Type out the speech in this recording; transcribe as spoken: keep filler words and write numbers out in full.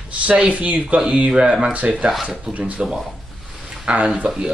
Say if you've got your uh, MagSafe adapter plugged into the wall and you've got your